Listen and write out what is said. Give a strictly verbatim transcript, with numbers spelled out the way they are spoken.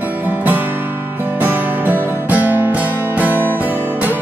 (no speech)